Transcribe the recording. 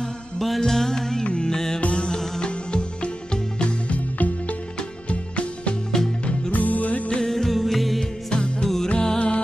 බලා ඉන්නවා. රුවට රුවේ සකුරා.